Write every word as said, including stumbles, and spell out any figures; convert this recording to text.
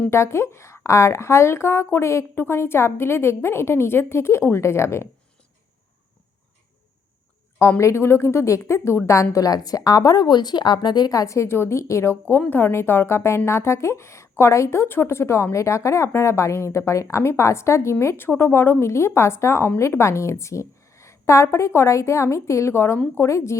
ডিমটাকে আর হালকা করে একটুখানি চাপ দিলে দেখবেন এটা নিজের থেকেই উল্টে যাবে। অমলেটগুলো কিন্তু দেখতে দুর্দান্ত লাগছে। আবারও বলছি, আপনাদের কাছে যদি এরকম ধরনের তড়কা প্যান না থাকে, কড়াইতেও ছোট ছোট অমলেট আকারে আপনারা বানিয়ে নিতে পারেন। আমি পাঁচটা ডিমের ছোট বড় মিলিয়ে পাঁচটা অমলেট বানিয়েছি। তারপরে কড়াইতে আমি তেল গরম করে।